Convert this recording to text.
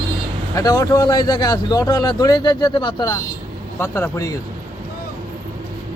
একটা অটোওয়ালা এই জায়গায় আসছিল, অটোওয়ালা দৌড়ে যেতে যেতে বাচ্চারা পড়ে গেছে।